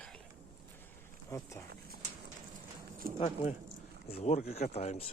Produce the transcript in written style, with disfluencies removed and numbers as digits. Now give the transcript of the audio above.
Вот так. Так мы с горки катаемся.